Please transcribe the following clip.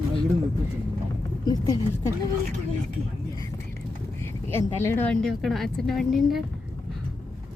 നിർത്തണം, നിർത്തണം. എന്തായാലും ഇവിടെ വണ്ടി വെക്കണം. അച്ഛന്റെ വണ്ടി ഉണ്ട്.